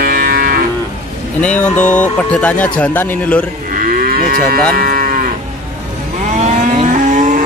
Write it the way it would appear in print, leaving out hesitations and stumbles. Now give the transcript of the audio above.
Ini untuk pedetannya jantan ini lur. Ini jantan. Ini.